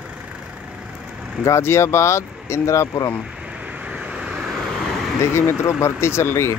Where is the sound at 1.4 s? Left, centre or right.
Left.